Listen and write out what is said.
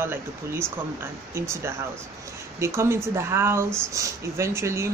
Like the police come and into the house. They come into the house eventually.